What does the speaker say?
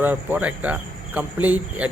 করার পর একটা কমপ্লিট।